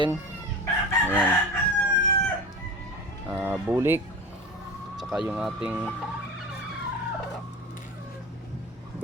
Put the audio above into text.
Ayan. Bulik. Tsaka yung ating